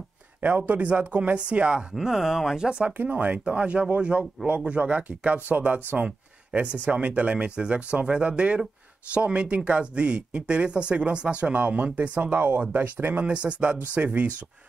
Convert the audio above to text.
É autorizado comerciar. Não, a gente já sabe que não é. Então, eu já vou logo jogar aqui. Caso os soldados são essencialmente elementos de execução verdadeiro, somente em caso de interesse da segurança nacional, manutenção da ordem, da extrema necessidade do serviço.